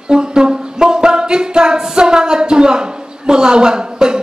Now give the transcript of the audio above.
Untuk membangkitkan semangat juang melawan.